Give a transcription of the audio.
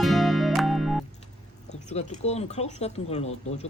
국수가 두꺼운 칼국수 같은 걸 넣어줘.